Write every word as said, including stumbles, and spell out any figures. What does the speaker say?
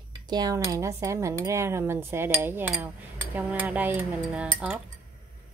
Chao này nó sẽ mịn ra rồi mình sẽ để vào trong đây mình ốp.